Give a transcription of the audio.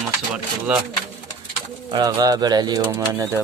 تبارك الله راه غابر عليهم أنا دابا.